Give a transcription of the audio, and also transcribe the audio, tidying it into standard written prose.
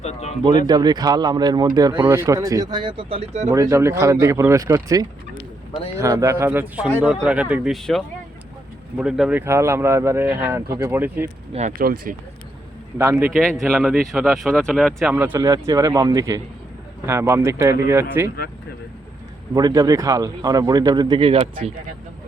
বুড়ির ডাবরি খাল, আমরা এর মধ্যে প্রবেশ করছি। বুড়ির ডাবরি খালের দিকে প্রবেশ করছি। হ্যাঁ, দেখা যাচ্ছে সুন্দর প্রাকৃতিক দৃশ্য। বুড়ির ডাবরি খাল আমরা এবারে হ্যাঁ ঢুকে পড়েছি। হ্যাঁ চলছি ডান দিকে, ঝেলা নদী সোজা সোজা চলে যাচ্ছে, আমরা চলে যাচ্ছি এবারে বাম দিকে। হ্যাঁ বাম দিকটা এদিকে যাচ্ছি। বুড়ির ডাবরি খাল, আমরা বুড়ির ডাবরির দিকেই যাচ্ছি।